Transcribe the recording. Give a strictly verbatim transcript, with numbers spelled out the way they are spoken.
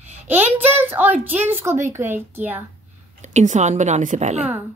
Angels और jeans को भी क्रिएट किया। इंसान बनाने से पहले। हाँ।